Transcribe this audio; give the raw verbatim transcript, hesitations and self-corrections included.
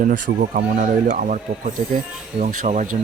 জন্য শুভ কামনা রইল আমার পক্ষ থেকে এবং সবার জন্য।